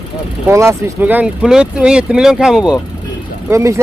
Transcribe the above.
Polni asfalt bo'lgan, puli 17 million kami bu. 15.